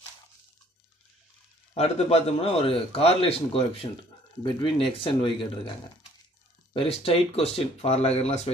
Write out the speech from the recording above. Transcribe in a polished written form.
அடுத்து பார்த்தோம்னா ஒரு correlation coefficient between X and Y கேட்டிருக்காங்க. Very straight question. ஃபார்முலாக்கெல்லாம்.